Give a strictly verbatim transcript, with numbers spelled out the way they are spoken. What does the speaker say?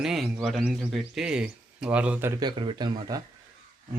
వాటన్నింటిని పెట్టి వాటర్తో తడిపి అక్కడ పెట్టాను అనమాట.